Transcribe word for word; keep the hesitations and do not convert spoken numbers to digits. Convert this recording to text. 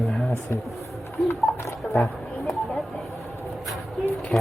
ห้าสิบ Select payment method.